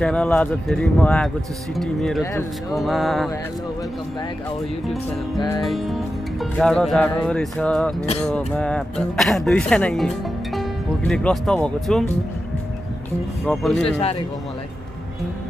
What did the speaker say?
Channel. आज फेरि म आएको छु सिटी मेरो जुक्सकोमा। Hello, welcome back our YouTube channel guys. जाडो जाडो रहेछ मेरोमा त, दुईजना यी खोकीले ग्रस्त भएको छौँ र पनि सारेको मलाई।